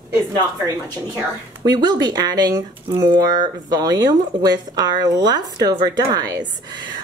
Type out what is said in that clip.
is not very much in here. We will be adding more volume with our leftover dies.